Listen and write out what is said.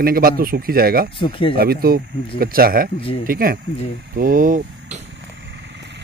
के बाद तो सूख ही जाएगा, सूखिए। अभी तो कच्चा है। ठीक है जी। तो।